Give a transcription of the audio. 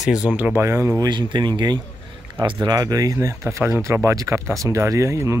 Seis homens trabalhando, hoje não tem ninguém. As dragas aí, né? Tá fazendo trabalho de captação de areia e não.